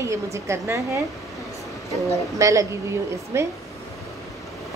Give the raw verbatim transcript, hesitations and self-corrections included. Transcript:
ये मुझे करना है, तो मैं लगी हुई हूँ इसमें।